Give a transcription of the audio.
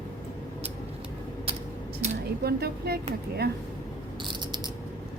자, 2번도 플레이 할게요.